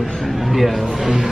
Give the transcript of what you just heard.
Yeah.